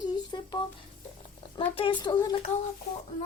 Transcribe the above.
Ви натиснули на колокол.